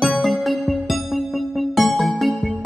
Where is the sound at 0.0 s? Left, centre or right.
Centre.